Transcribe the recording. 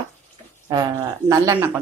நல்லெண்ணெய்.